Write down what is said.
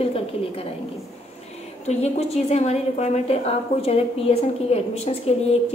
करके लेकर आएंगे। तो ये कुछ चीज़ें हमारी रिक्वायरमेंट है। आपको जो है PSN की एडमिशन्स के लिए एक।